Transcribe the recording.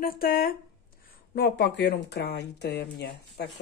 No a pak jenom krájíte jemně. Takhle.